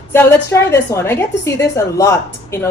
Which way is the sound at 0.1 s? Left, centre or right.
Centre.